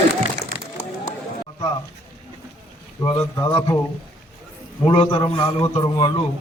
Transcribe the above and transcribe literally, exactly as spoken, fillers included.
తర్వాత ఇవాళ దాదాపు మూడో తరం, నాలుగో తరం వాళ్ళు.